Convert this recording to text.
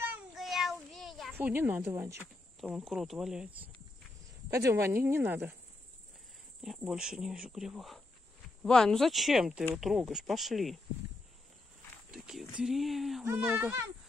Фу, не надо, Ванчик. То вон крот валяется. Пойдем, Вань, не надо. Я больше не вижу грибов. Вань, ну зачем ты его трогаешь? Пошли. Такие деревья много.